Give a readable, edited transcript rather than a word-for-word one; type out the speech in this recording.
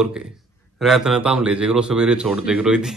और के रात ने ताम ले जे करो, सवेरे छोड़ दे करो।